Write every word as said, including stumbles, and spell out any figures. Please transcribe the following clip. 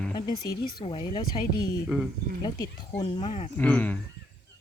มันเป็นสีที่สวยแล้วใช้ดี อืม แล้วติดทนมาก อืม